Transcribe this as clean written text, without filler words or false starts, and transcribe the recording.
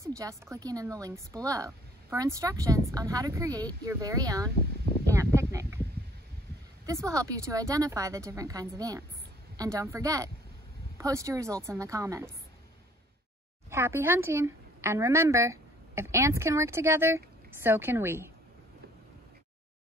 Suggest clicking in the links below for instructions on how to create your very own ant picnic. This will help you to identify the different kinds of ants. And don't forget, post your results in the comments. Happy hunting! And remember, if ants can work together, so can we.